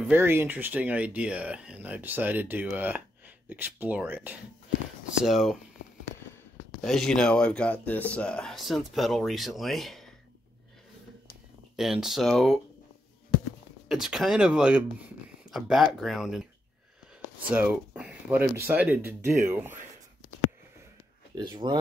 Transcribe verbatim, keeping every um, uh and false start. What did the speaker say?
Very interesting idea, and I've decided to uh, explore it. So, as you know, I've got this uh, synth pedal recently, and so it's kind of a, a background. So, what I've decided to do is run.